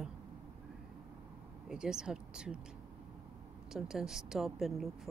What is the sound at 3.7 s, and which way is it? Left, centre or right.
A woman's voice, centre.